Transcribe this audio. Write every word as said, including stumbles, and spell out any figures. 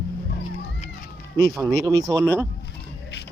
นี่ฝั่งนี้ก็มีโซนนึง